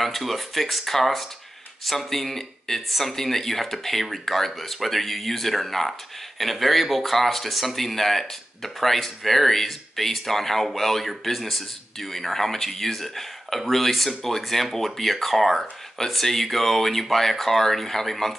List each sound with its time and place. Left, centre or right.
0.0 s speech: centre